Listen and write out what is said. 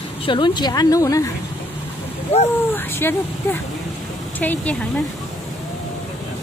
Sửa luôn chị ăn luôn nè. Xe đi, chơi chị hẳn nè.